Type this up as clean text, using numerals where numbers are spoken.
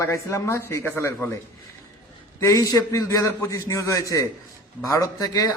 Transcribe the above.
লাগাইছিলাম না, সেই ক্যাসালের ফলে। 23 এপ্রিল 2025 নিউজ হয়েছে, ভারত থেকে।